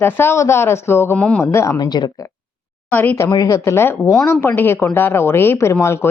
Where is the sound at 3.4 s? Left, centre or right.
Left.